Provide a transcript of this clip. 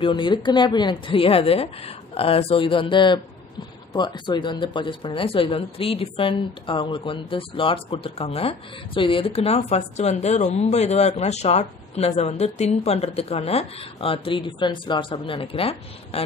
ஒன்று இருக்குன்னே அப்படின்னு எனக்கு தெரியாது. ஸோ இது வந்து பர்ச்சேஸ் பண்ணியிருந்தேன். ஸோ இது வந்து 3 டிஃப்ரெண்ட் உங்களுக்கு வந்து ஸ்லாட்ஸ் கொடுத்துருக்காங்க. ஸோ இது எதுக்குன்னா, ஃபஸ்ட்டு வந்து ரொம்ப இதுவாக இருக்குன்னா ஷார்ப்னஸை வந்து தின் பண்ணுறதுக்கான 3 டிஃப்ரெண்ட் ஸ்லாட்ஸ் அப்படின்னு நினைக்கிறேன்.